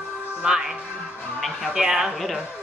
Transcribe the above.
My. And help with that glitter.